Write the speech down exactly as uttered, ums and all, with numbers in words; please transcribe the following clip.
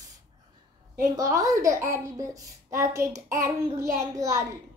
And all the animals started angry and running.